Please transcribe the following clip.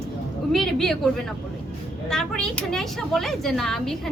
ওই মেয়ের বিয়ে করবে না বলে। তারপরে এখানে এসে বলে যে না, আমি এখানে।